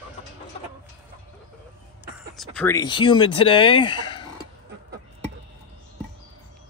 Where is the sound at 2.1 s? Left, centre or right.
Centre.